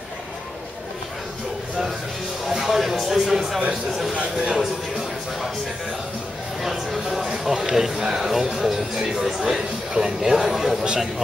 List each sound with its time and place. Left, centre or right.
2.4 s speech: centre
4.1 s speech: right
6.6 s speech: centre